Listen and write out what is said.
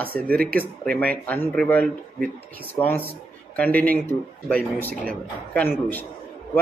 As a lyricist remained unrivaled, with his songs continuing to by music level. Conclusion.